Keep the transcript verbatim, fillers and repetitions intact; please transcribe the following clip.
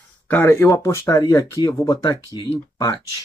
Cara, eu apostaria aqui, eu vou botar aqui, empate.